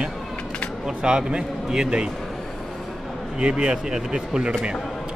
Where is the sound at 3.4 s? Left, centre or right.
Centre.